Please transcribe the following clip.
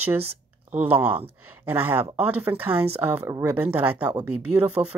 Long. And I have all different kinds of ribbon that I thought would be beautiful for